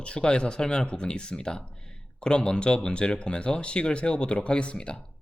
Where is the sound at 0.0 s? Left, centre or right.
Centre.